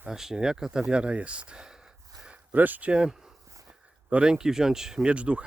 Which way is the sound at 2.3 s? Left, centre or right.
Right.